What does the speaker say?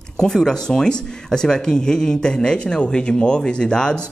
Configurações, aí você vai aqui em rede e internet, né, ou rede móveis e dados.